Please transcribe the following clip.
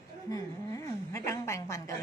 ไม่ต้องแปรงฟันกัน